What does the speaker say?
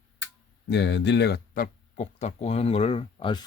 네, 릴레이가 딸꾹딸꾹 하는 걸 알 수.